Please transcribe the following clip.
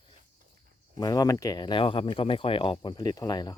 เหมือนว่ามันแก่แล้วครับ มันก็ไม่ค่อยออกผลผลิตเท่าไหร่แล้ว